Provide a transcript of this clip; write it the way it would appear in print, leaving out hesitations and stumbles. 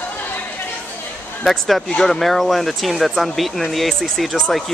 Next up, you go to Maryland, a team that's unbeaten in the ACC just like you.